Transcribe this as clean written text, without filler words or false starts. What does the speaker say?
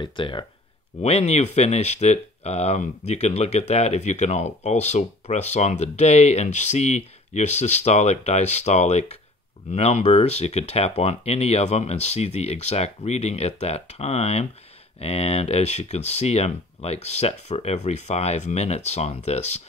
Right there. When you finished it, you can look at that. If you can also press on the day and see your systolic, diastolic numbers, you can tap on any of them and see the exact reading at that time. And as you can see, I'm like set for every 5 minutes on this.